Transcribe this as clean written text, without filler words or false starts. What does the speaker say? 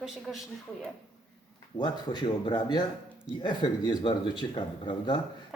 Się go szlifuje. Łatwo się obrabia i efekt jest bardzo ciekawy, prawda?